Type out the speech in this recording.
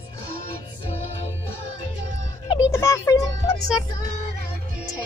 I need the bathroom. One sec.